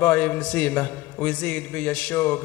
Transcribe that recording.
نسيمة ويزيد بي الشوق.